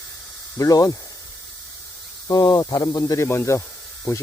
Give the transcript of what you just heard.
물론 다른 분들이 먼저.